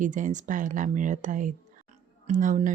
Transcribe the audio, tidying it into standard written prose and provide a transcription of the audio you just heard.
Designs पाहायला मिळत आहेत. नवनवीन.